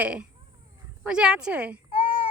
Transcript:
ওই যে আছে।